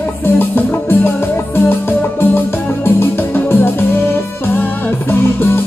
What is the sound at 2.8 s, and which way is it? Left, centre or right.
Music, left.